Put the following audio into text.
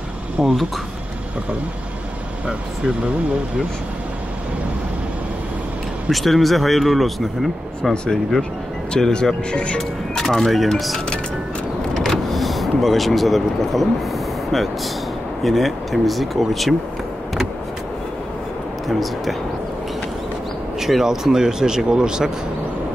Olduk. Bakalım. Evet, fuel level low diyor. Müşterimize hayırlı uğurlu olsun efendim. Fransa'ya gidiyor. CLS 63 AMG'miz. Bagajımıza da bir bakalım. Evet. Yine temizlik o biçim temizlikte. Şöyle altında gösterecek olursak.